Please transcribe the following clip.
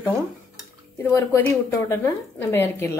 இது ஒரு கொதி விட்ட உடனே நம்ம இறக்கிடலாம்.